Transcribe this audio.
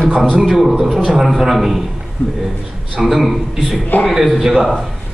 감성적으로 또 쫓아가는 사람이 상당히 있어요. 거기에 대해서 제가.